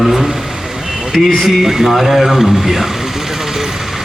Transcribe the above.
TC Narayanan Nambiar.